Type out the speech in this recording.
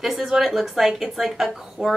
This is what it looks like. It's like a coral.